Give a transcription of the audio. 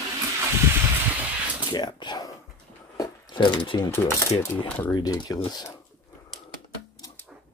Capped. 17 to a 50. Ridiculous.